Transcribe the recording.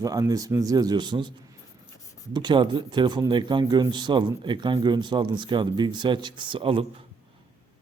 Ve anne isminizi yazıyorsunuz. Bu kağıdı telefonun ekran görüntüsü alın. Ekran görüntüsü aldığınız kağıdı bilgisayar çıktısı alıp.